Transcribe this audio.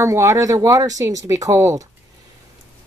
Water. Their water seems to be cold.